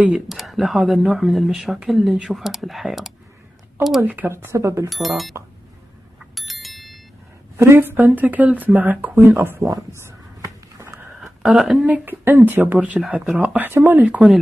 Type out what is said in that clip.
جيد لهذا النوع من المشاكل اللي نشوفها في الحياة. أول كرت سبب الفراق، Three of Pentacles مع Queen of Wands. أرى أنك أنت يا برج العذراء احتمال يكون.